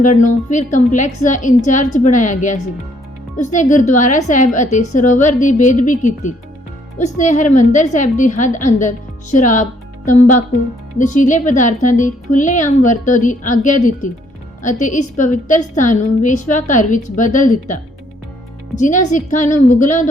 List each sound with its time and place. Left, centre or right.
0.0 s a woman's voice: left
10.9 s a woman's voice: left
18.8 s a woman's voice: left